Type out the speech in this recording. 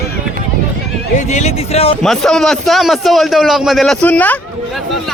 मस्त मस्त मस्त बोलतो ब्लॉग मध्ये. लसूण ना.